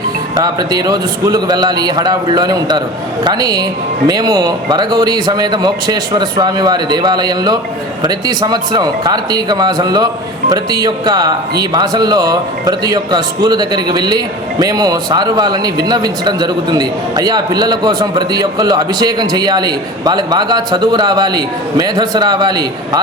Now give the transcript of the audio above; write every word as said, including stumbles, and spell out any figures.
ఆ, ప్రతిరోజు స్కూలుకు వెళ్ళాలి, ఈ హడావుడిలోనే ఉంటారు. కానీ మేము వరగౌరీ సమేత మోక్షేశ్వర స్వామి వారి దేవాలయంలో ప్రతి సంవత్సరం కార్తీక మాసంలో ప్రతి ఒక్క ఈ మాసంలో ప్రతి ఒక్క స్కూలు దగ్గరికి వెళ్ళి మేము సారు వాళ్ళని విన్నవించడం జరుగుతుంది. అయ్యా, పిల్లల కోసం ప్రతి ఒక్కళ్ళు అభిషేకం చేయాలి, వాళ్ళకి బాగా చదువు రావాలి, మేధస్సు రావాలి.